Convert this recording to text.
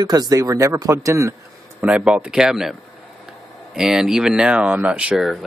Because they were never plugged in when I bought the cabinet. And even now, I'm not sure.